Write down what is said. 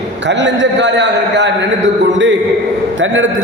கல்லஞ்சக்காரியாக இருக்கார் நினைத்துக் கொண்டு தன்னிடத்தில்.